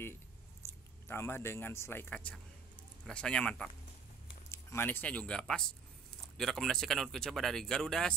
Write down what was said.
Ditambah dengan selai kacang. Rasanya mantap. Manisnya juga pas. Direkomendasikan untuk dicoba dari Garuda.